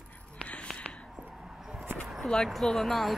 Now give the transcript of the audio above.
Kulaklı olanı aldım.